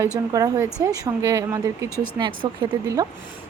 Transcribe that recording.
আয়োজন করা হয়েছে, সঙ্গে আমাদের কিছু স্ন্যাক্সও খেতে দিল।